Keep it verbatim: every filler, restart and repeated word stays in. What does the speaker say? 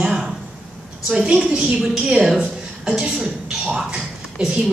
Now. So I think that he would give a different talk if he